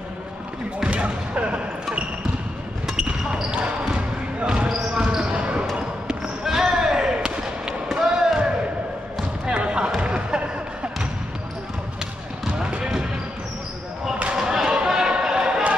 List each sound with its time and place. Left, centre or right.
0.8 s basketball bounce: right
2.9 s basketball bounce: centre
6.4 s basketball bounce: centre
9.5 s basketball bounce: right
9.8 s music: right
12.4 s basketball bounce: right
14.3 s a sound: centre